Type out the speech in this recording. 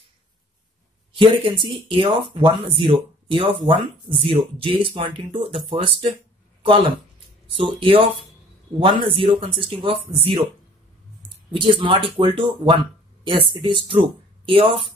Here you can see A of 1 0, A of 1 0, J is pointing to the first column. So A of 1 0 consisting of 0, which is not equal to 1. Yes, it is true. A of